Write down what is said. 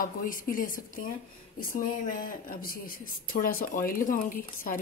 आप कोई भी ले सकते हैं। इसमें मैं अब थोड़ा सा ऑयल लगाऊंगी सारे।